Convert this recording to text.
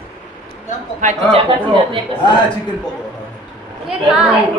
ভাই, তুই চা খাচ্ছিস রাতে একটা? হ্যাঁ, চিকেন পকোড়া। কে খায়?